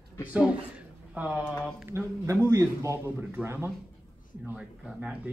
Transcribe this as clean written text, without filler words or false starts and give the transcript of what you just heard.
So the movie is involved a little bit of drama, you know, like Matt Damon.